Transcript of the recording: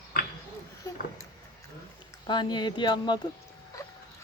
Bana niye hediye almadın?